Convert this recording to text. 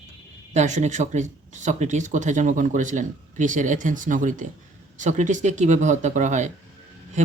দার্শনিক সক্রেটিস কোথায় জন্মগ্রহণ করেছিলেন? গ্রিসের এথেন্স নগরীতে। সক্রেটিসকে কীভাবে হত্যা করা হয়?